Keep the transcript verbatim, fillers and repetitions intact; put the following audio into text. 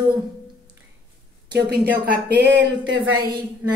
Que eu pintei o cabelo, teve aí na